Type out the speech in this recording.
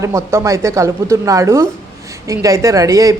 మొత్తం అయితే కలుపుతున్నాడు. ఇంకైతే రెడీ.